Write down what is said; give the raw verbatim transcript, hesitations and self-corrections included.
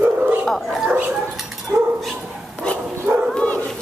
Oh, yeah.